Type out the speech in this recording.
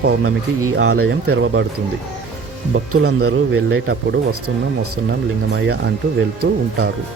పౌర్ణమికి ఈ ఆలయం తెరవబడుతుంది. భక్తులందరూ వెళ్ళేటప్పుడు వస్తున్నాం వస్తున్నాం లింగమయ్య అంటూ వెళ్తూ ఉంటారు.